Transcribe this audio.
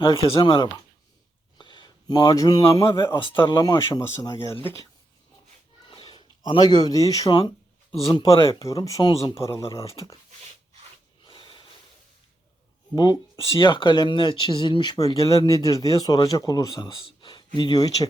Herkese merhaba. Macunlama ve astarlama aşamasına geldik. Ana gövdeyi şu an zımpara yapıyorum. Son zımparaları artık. Bu siyah kalemle çizilmiş bölgeler nedir diye soracak olursanız videoyu çek.